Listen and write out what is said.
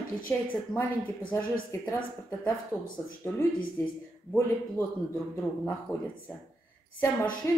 Отличается от маленький пассажирский транспорт от автобусов, что люди здесь более плотно друг к другу находятся. Вся машина.